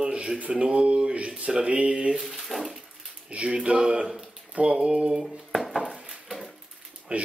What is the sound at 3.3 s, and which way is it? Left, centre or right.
Speech, right.